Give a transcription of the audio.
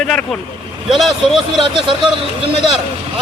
जिम्मेदार कोण? याला सर्वस्वी राज्य सरकार जिम्मेदार.